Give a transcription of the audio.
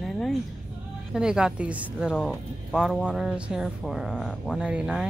And they got these little bottle waters here for $1.99.